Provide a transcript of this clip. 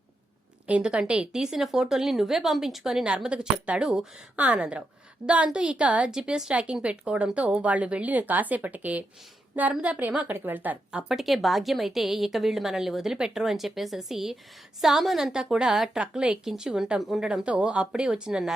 ఎందుకంటే తీసిన ఫోటోల్ని నువ్వే పంపించుకొని నర్మదకు చెప్తాడు ఆనందరావు. దాంతో ఇక GPS tracking పెట్టుకోవడంతో వాళ్ళు వెళ్లిన కాసేపటికే నర్మదా ప్రేమ అక్కడికి వెళ్తారు. అప్పటికే భాగ్యం అయితే ఇక వీళ్ళు మనల్ని వదిలిపెట్టరు అని చెప్పేసి సామాన్ అంతా కూడా ట్రక్లో ఎక్కించి ఉండడంతో అప్పుడే వచ్చిన.